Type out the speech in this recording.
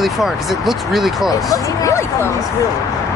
Far because it looks really close. It looks really close.